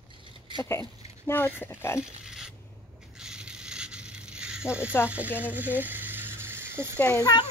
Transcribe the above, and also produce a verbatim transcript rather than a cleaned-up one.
Okay, now it's back on. Nope, it's off again over here. This guy is.